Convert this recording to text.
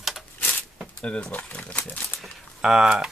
It is literally just here.